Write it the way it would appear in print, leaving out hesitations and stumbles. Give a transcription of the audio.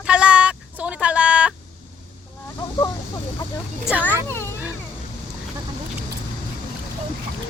탈락. 소은이 탈락. 소리.